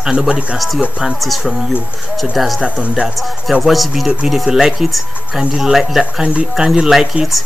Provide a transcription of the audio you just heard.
And nobody can steal your panties from you. So that's that on that. If you have watched the video, if you like it, kindly like that, kindly like it.